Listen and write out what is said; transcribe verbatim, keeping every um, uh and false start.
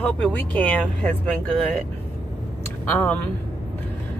Hope your weekend has been good. Um,